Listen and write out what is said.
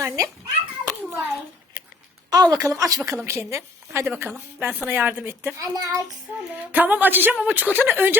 Anne. Al bakalım, aç bakalım kendin. Hadi bakalım. Ben sana yardım ettim. Anne açsana. Tamam, açacağım ama çikolatanı önce.